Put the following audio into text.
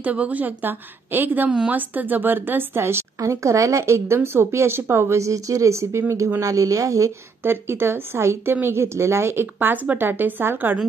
इथं बघू शकता एकदम मस्त जबरदस्त अशी आणि करायला एकदम सोपी अशी पावभाजीची रेसिपी मी घेऊन आलेली आहे. तर इथं साहित्य मी घेतलेलं आहे. एक 5 बटाटे साल काढून.